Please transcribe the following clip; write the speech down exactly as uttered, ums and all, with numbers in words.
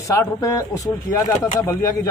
साठ रुपये वसूल किया जाता था बल्दिया की।